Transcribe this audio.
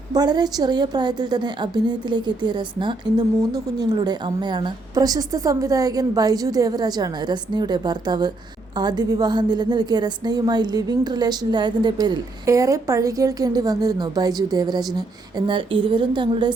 വളരെ ചെറിയ പ്രായത്തിൽ തന്നെ അഭിനയത്തിലേക്ക് എത്തിയ രസ്ന ഇന്ന് 3 കുഞ്ഞുങ്ങളുടെ അമ്മയാണ്. പ്രശസ്ത സംവിധായകൻ ബൈജു ദേവരാജാണ് രസ്നയുടെ ഭർത്താവ്. ആദ്യ വിവാഹം നിലനിൽക്കെ രസ്നയുമായി ലിവിംഗ് റിലേഷനിലായതിന്റെ പേരിൽ ഏറെ പഴികേൾക്കേണ്ടി വന്നിരുന്നു ബൈജു ദേവരാജിന്. എന്നാൽ ഇരുവരും തങ്ങളുടെ